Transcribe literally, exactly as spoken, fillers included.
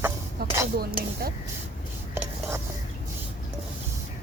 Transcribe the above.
फक्त दोन मिनटं.